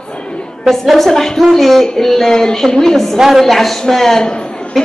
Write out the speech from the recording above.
بس لو سمحتوا لي الحلوين الصغار اللي على الشمال.